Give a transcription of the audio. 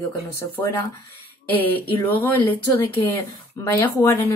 Que no se fuera. Y luego el hecho de que vaya a jugar en